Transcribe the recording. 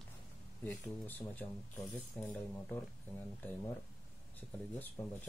Yaitu semacam proyek pengendali motor dengan timer sekaligus pembaca.